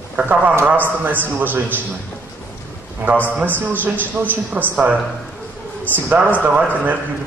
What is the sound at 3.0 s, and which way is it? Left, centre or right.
A man's voice, right.